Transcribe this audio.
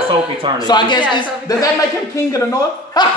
Sophie Turner. So I guess does that make him king of the North?